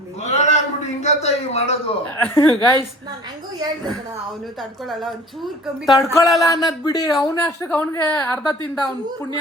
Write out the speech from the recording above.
Corona ಅಂದ್ಬಿಟ್ಟು ಹಿಂಗತ್ತ ಈಗ ಮಾಡೋದು. ಗೈಸ್. ನಾನು ಹಂಗೂ ಹೇಳ್ದೆ ಕಣ, ಅವನು ತಡ್ಕೊಳಲ್ಲ, ಒಂಚೂರು ಕಮ್ಮಿ. ತಡ್ಕೊಳಲ್ಲ ಅನ್ನೋದ್ ಬಿಡಿ, ಅವನೇ ಅಷ್ಟಕ್ಕೆ ಅವನಿಗೆ ಅರ್ಧ ತಿಂದ ಅವ್ನ್ ಪುಣ್ಯ.